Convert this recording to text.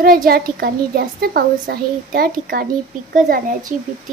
ज्या ठिकाणी जास्त पाऊस आहे त्या ठिकाणी पिकं जाण्याची भीती.